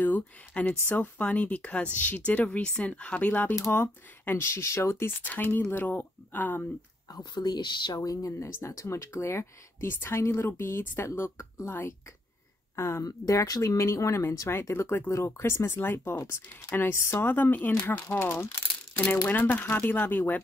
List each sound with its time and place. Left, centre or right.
0.0 s speech: left
3.5 s speech: left
5.2 s speech: left
7.1 s speech: left
8.3 s speech: left
12.7 s speech: left
13.0 s speech: left
19.2 s speech: left